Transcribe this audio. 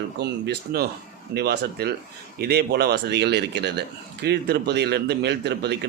இருக்கும் விஷ்ணு நிவாசத்தில் இதே போல வசதிகள் இருக்கிறது. கீழ் திருப்பதியிலிருந்து மேல் திருப்பதிக்கு.